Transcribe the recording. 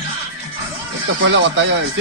Esta fue la batalla del